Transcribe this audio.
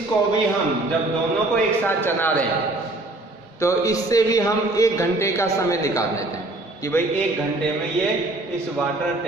इसको भी हम जब दोनों को एक साथ चला रहे हैं तो इससे भी हम 1 घंटे का समय निकाल लेते हैं कि भाई 1 घंटे में ये इस वाटर।